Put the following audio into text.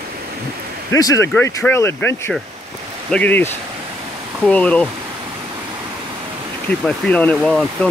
This is a great trail adventure. Look at these cool little, keep my feet on it while I'm filming.